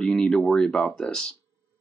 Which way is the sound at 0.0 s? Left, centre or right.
Centre.